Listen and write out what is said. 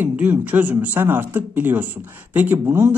Düğüm çözümü sen artık biliyorsun. Peki bunun